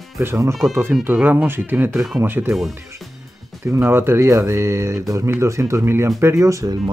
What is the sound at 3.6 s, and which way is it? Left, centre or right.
Speech, right.